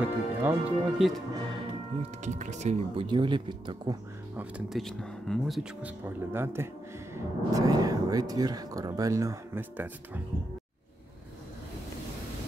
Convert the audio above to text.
І аудіогід, і в такій красивій будівлі під таку автентичну музичку споглядати цей витвір корабельного мистецтва.